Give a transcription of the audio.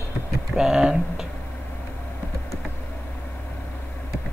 Paint.